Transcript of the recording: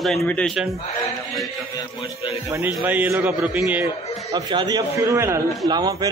The invitation. Manish भाई, ये लोग अब रुकेंगे, अब शादी अब शुरू है ना, लावा।